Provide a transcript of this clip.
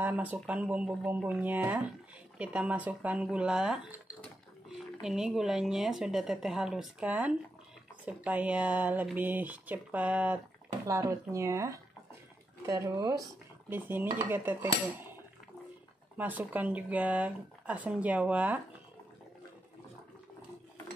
Masukkan bumbu-bumbunya. Kita masukkan gula. Ini gulanya sudah teteh haluskan supaya lebih cepat larutnya. Terus di sini juga teteh masukkan juga asam jawa.